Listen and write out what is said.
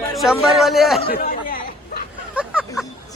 100 वाले आहे.